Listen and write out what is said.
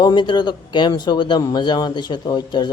તો મિત્રો, તો કેમ છો બધા? મજામાં થશે? તો અત્યારે.